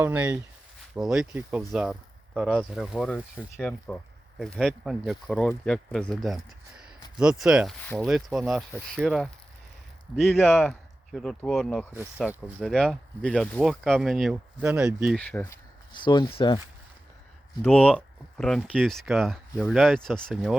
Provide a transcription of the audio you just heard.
Славний великий кобзар Тарас Григорович Шевченко, як гетьман, як король, як президент. За це молитва наша щира біля чудотворного Христа Кобзаря, біля двох каменів, де найбільше сонця до Франківська являється синьо.